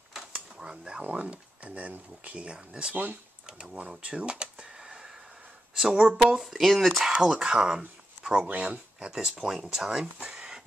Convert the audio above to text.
We're on that one, and then we'll key on this one, on the 102. So we're both in the telecom program at this point in time.